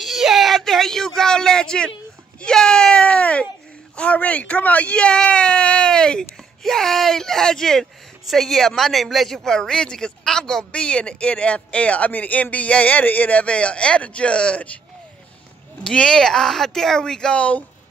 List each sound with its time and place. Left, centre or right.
0.0 s a sound: centre
2.4 s speech: centre
15.8 s speech: centre